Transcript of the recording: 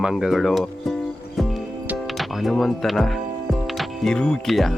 ಮಂಗಗಳು ಹನುಮಂತನ ಇರುವಿಕೆಯ.